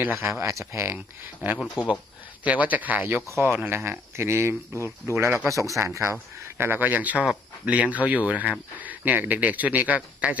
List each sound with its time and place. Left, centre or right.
0.0 s speech: right
1.5 s speech: centre
2.4 s speech: centre; by 6.1 s right
6.6 s speech: right